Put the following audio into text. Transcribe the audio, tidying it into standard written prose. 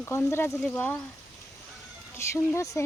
গন্ধরাজলি, বাহ কি সুন্দর।